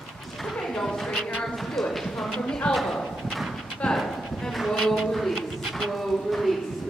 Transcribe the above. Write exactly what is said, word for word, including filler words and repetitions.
Okay, don't straighten your arms to do it. Come from the elbow. Five, and whoa, release, whoa, release.